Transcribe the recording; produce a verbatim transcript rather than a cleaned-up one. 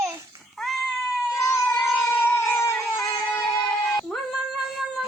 মার মার মার মার।